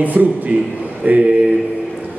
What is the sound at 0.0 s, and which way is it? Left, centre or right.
A man's voice, right.